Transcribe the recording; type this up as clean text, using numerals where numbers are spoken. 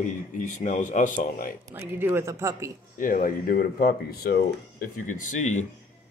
He smells us all night. Like you do with a puppy. Yeah, like you do with a puppy. So if you could see,